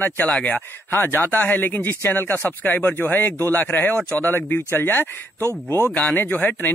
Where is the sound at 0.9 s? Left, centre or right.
Left.